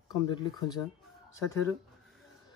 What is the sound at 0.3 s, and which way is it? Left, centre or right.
Speech, centre.